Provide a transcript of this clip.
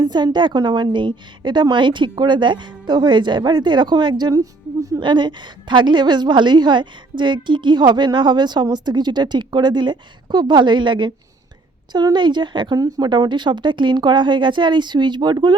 টেনশানটা এখন আমার নেই, এটা মাই ঠিক করে দেয়, তো হয়ে যায়। বাড়িতে এরকম একজন মানে থাকলে বেশ ভালোই হয়, যে কি কি হবে না হবে সমস্ত কিছুটা ঠিক করে দিলে খুব ভালোই লাগে। চলুন, এই যে এখন মোটামুটি সবটা ক্লিন করা হয়ে গেছে। আর এই সুইচ বোর্ডগুলো।